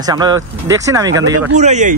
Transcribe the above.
আমরা দেখছি না আমি এখান থেকে। পুরাই।